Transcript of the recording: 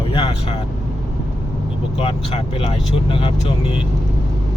หญ้าขาด อุปกรณ์ขาดไปหลายชุดนะครับ ช่วงนี้